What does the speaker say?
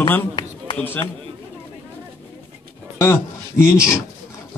Եմ, խնդրեմ։ Ինչ։